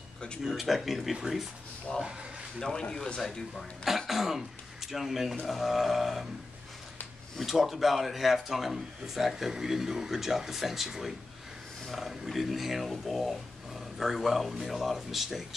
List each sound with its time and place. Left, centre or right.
0.6 s speech: centre
1.9 s speech: centre
4.1 s speech: centre
7.3 s speech: centre